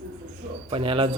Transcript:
पण याला.